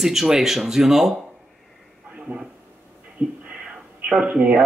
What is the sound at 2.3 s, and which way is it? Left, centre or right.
Speech, right.